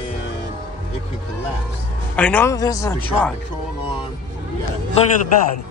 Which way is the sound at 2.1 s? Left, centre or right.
Centre.